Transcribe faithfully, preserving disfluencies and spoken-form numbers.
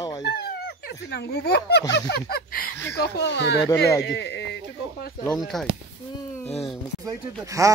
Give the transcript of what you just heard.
How are you? Sina nguvu. Niko poa. Unaendeleaje? Eh, eh, eh, tuko poa sana. Long time. Mm. Eh, Excited that.